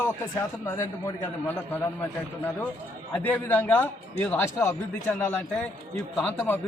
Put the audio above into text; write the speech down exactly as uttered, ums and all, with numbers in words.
ఒక్క శాతం నరేంద్ర మోడీ గారు మళ్ళీ ప్రధానమంత్రి అవుతున్నారు. అదేవిధంగా ఈ రాష్ట్రం అభివృద్ధి చెందాలంటే, ఈ ప్రాంతం అభివృద్ధి.